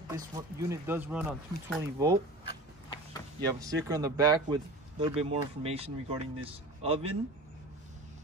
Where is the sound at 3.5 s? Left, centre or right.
Centre.